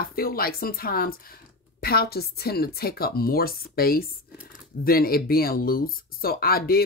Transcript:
I feel like sometimes pouches tend to take up more space than it being loose. So I did